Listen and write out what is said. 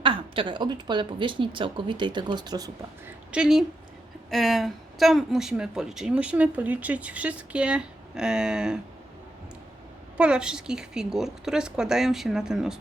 Aha, czekaj, oblicz pole powierzchni całkowitej tego ostrosłupa. Czyli co musimy policzyć? Musimy policzyć wszystkie pola wszystkich figur, które składają się na ten